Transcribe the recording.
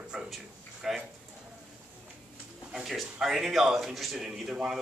Approach it, okay? I'm curious, are any of y'all interested in either one of